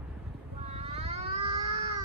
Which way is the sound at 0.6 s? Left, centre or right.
Centre.